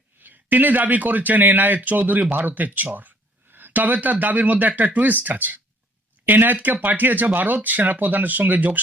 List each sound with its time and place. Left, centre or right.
0.2 s speech: right